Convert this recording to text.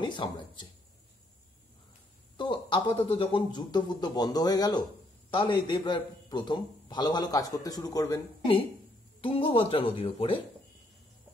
সাম্রাজ্যে। তো আপাতত যখন যুদ্ধ ফুদ্ধ বন্ধ হয়ে গেল, তাহলে এই দেবরায় প্রথম ভালো ভালো কাজ করতে শুরু করবেন। তিনি তুঙ্গভদ্রা নদীর ওপরে।